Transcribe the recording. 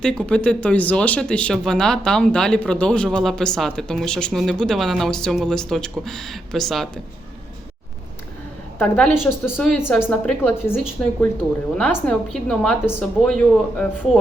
Купити той зошит, і щоб вона там далі продовжувала писати, тому що ж, ну, не буде вона на ось цьому листочку писати. Так, далі, що стосується, ось, наприклад, фізичної культури, у нас необхідно мати з собою форму.